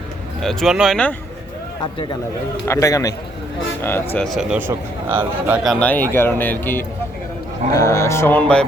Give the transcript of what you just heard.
54 হয় না? 8 টাকা না ভাই। 8 টাকা নেই। আচ্ছা আচ্ছা দর্শক, আর টাকা নাই এই কারণে আর কি সুমন ভাই।